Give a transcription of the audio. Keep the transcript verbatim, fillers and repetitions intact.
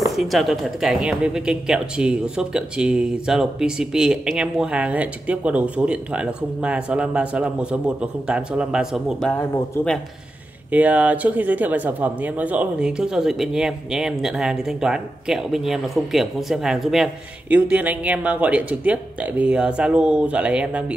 Xin chào toàn thể tất cả anh em đến với kênh Kẹo Chì của shop Kẹo Chì Gia Lộc pê xê pê. Anh em mua hàng hãy trực tiếp qua đầu số điện thoại là không ba sáu năm ba sáu năm một sáu một và không tám sáu năm ba sáu một ba hai một giúp em. Thì uh, trước khi giới thiệu về sản phẩm thì em nói rõ luôn hình thức giao dịch bên nhà em. Nhà em nhận hàng thì thanh toán, kẹo bên nhà em là không kiểm không xem hàng giúp em. Ưu tiên anh em gọi điện trực tiếp, tại vì uh, Zalo dạo này em đang bị